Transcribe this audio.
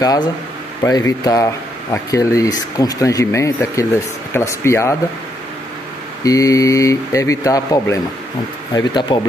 Casa para evitar aqueles constrangimentos, aquelas piadas e evitar problema. Evitar problema.